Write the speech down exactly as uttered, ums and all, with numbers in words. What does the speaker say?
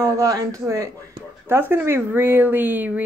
All that into it. That's gonna be really, really